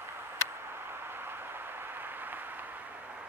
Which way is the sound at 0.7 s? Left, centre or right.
Right.